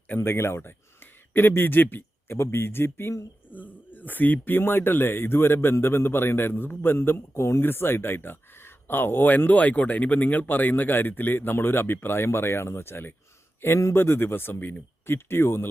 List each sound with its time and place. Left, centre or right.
0.2 s speech: left
3.5 s a man's voice: left
13.6 s a man's voice: left